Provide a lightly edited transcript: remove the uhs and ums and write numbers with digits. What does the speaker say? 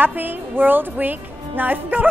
Happy World Week. Now I forgot.